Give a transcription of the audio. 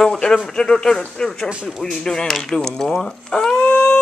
What you doing, boy?